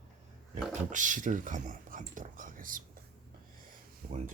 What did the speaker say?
예, 북실을 감도록 하겠습니다. 이건.